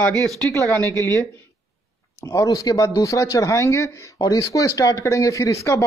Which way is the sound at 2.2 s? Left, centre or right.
Left.